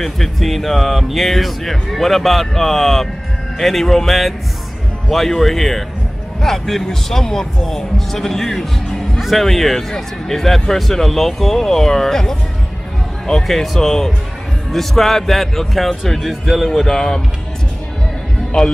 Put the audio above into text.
Been 15 years. Yeah. What about any romance while you were here? I've been with someone for 7 years. 7 years. Yeah, 7 years. Is that person a local or? Yeah, local. Okay, so describe that encounter just dealing with a